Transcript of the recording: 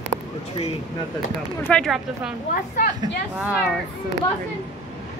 The tree, not the top. What if I drop the phone? What's up? Yes, sir. Wow, it's so pretty.